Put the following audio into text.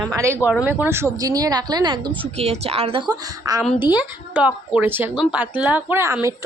আর এই গরমে কোনো সবজি নিয়ে রাখলে না একদম শুকিয়ে যাচ্ছে। আর দেখো আম দিয়ে টক করেছি, একদম পাতলা করে আমের।